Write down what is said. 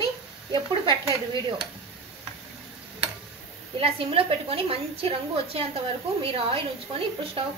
ఎప్పుడు పెట్టలేదు వీడియో. ఇలా సిమ్లో పెట్టుకొని మంచి రంగు వచ్చేంత వరకు మీరు ఆయిల్ ఉంచుకొని ఇప్పుడు స్టవ్.